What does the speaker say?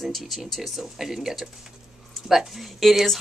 In teaching too, so I didn't get to. But it is.